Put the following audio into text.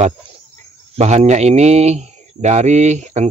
Bahannya ini dari